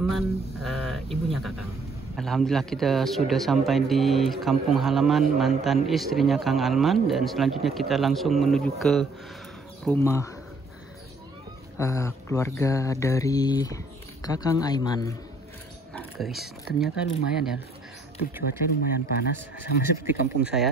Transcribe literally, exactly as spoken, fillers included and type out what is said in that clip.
Uh, ibunya Kakang. Alhamdulillah kita sudah sampai di kampung halaman mantan istrinya Kang Alman, dan selanjutnya kita langsung menuju ke rumah uh, keluarga dari Kakang Aiman. Nah guys, ternyata lumayan ya, untuk cuaca lumayan panas, sama seperti kampung saya.